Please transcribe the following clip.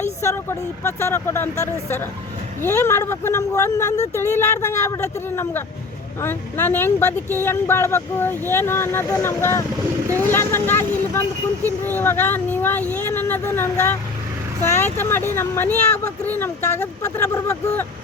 5,000 ಕೊಡು, 20,000 ಕೊಡು ಅಂತಾರೆ ಸರ್. ಏನು ಮಾಡ್ಬೇಕು? ನಮ್ಗೆ ಒಂದೊಂದು ತಿಳಿಲಾರ್ದಂಗೆ ಆಗ್ಬಿಡತ್ರಿ ನಮ್ಗೆ. ನಾನು ಹೆಂಗೆ ಬದುಕಿ ಹೆಂಗೆ ಬಾಳ್ಬೇಕು ಏನು ಅನ್ನೋದು ನಮ್ಗೆ ತಿಳಿಲಾರ್ದಂಗೆ ಆಗಿ ಇಲ್ಲಿ ಬಂದು ಕುಂತೀನಿ ರೀ. ಇವಾಗ ನೀವು ಏನು ಅನ್ನೋದು ನಮ್ಗೆ ಸಹಾಯತ ಮಾಡಿ ನಮ್ಮ ಮನೆ ಆಗ್ಬೇಕು ರೀ, ನಮ್ಮ ಕಾಗದ ಪತ್ರ ಬರ್ಬೇಕು.